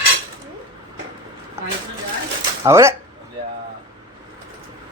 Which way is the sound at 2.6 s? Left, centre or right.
Centre.